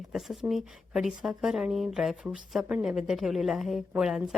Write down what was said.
तसंच मी खडीसाखर आणि ड्रायफ्रूट्सचा पण नैवेद्य ठेवलेला आहे, फळांचा.